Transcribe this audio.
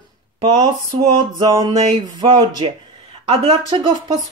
Posłodzonej wodzie. A dlaczego w